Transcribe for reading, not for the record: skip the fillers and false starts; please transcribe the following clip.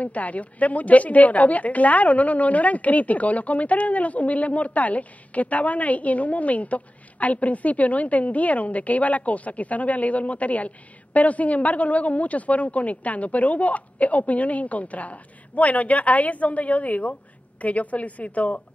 Comentarios de muchos ignorantes. Claro, no eran críticos. Los comentarios eran de los humildes mortales que estaban ahí y en un momento, al principio no entendieron de qué iba la cosa, quizás no habían leído el material, pero sin embargo luego muchos fueron conectando, pero hubo opiniones encontradas. Bueno, ahí es donde yo digo que yo felicito.